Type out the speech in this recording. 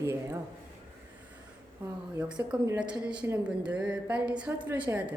이에요. 역세권 빌라 찾으시는 분들 빨리 서두르셔야 될.